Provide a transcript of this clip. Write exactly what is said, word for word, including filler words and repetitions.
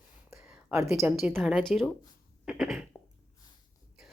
અડધી ચમચી ધાણા જીરું.